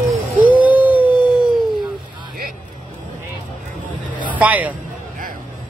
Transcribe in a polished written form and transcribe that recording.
Ooh. Fire.